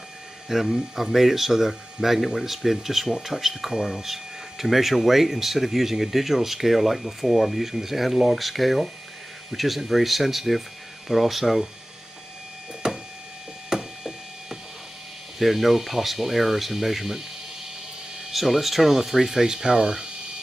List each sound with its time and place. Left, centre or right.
0.5 s speech: centre
12.8 s a sound: right
15.3 s speech: centre
18.3 s speech: centre